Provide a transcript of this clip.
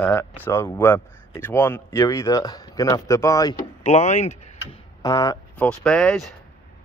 So it's one you're either going to have to buy blind for spares.